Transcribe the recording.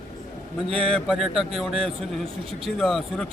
म्हणजे पर्यटक एवढे सुशिक्षित, सुरक्षित.